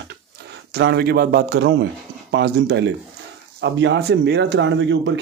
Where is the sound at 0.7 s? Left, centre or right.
Right.